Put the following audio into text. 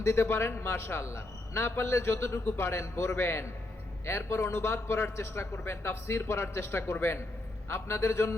দিতে পারেন মাশাআল্লাহ, না পারলে যতটুকু পারেন পড়বেন। এরপর অনুবাদ পড়ার চেষ্টা করবেন, তাফসীর পড়ার চেষ্টা করবেন। আপনাদের জন্য।